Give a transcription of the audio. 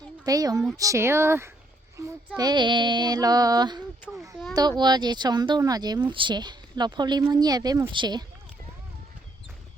Peb yuav mus tsev, peb los tuaj ua ces tsaus ntuj no ces mus tsev, los phauj Lis muaj nyiaj peb mus tsev.